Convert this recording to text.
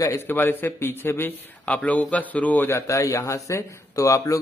इसके बाद इससे पीछे भी आप लोगों का शुरू हो जाता है यहाँ से। तो आप लोग।